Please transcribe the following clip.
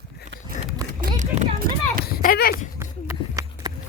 Ne çekeceğim değil mi? Evet.